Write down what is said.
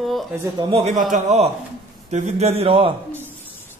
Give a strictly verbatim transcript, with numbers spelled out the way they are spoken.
Hei je to mo ke ma chan o. Kevin ready ro.